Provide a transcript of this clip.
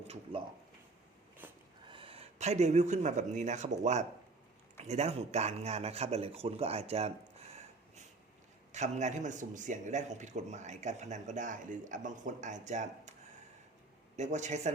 ถูกหลอก ไพ่ Devil ขึ้นมาแบบนี้นะเขาบอกว่า ในด้านของการงานนะครับหลายๆคนก็อาจจะ ทำงานที่มันสุ่มเสี่ยงในด้านของผิดกฎหมายการพนันก็ได้ หรือบางคนอาจจะ เรียกว่าใช้เส